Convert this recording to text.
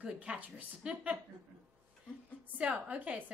Good catchers. So, okay, so.